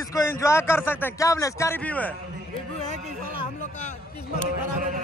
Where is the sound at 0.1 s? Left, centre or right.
Centre.